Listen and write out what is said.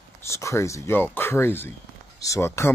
It's crazy. Y'all crazy. So I come.